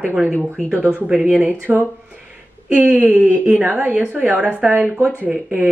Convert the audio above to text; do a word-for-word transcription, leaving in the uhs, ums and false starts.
Con el dibujito, todo súper bien hecho. Y, y nada, y eso, y ahora está el coche. Eh,